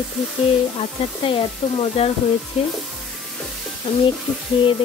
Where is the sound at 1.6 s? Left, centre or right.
Centre.